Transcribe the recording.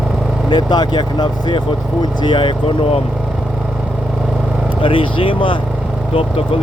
Не так, як на всіх, от функція економ режима. Тобто, коли